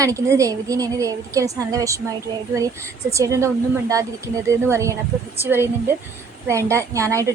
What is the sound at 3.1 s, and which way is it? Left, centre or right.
Speech, centre.